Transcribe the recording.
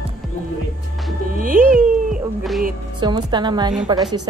Yee! Ugrit. So, musta naman yung pag-assist?